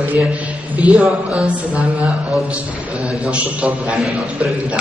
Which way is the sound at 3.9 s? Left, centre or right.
Centre.